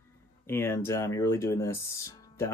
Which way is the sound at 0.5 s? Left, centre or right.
Centre.